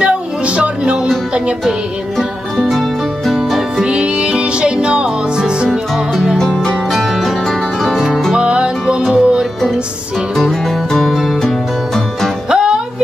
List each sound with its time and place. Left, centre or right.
0.0 s music: right
2.1 s music: centre
3.8 s music: right
5.9 s music: centre
6.3 s music: centre
6.9 s music: centre
8.4 s music: centre
10.3 s music: centre
12.4 s music: centre